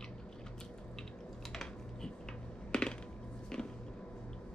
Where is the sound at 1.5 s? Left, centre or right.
Centre.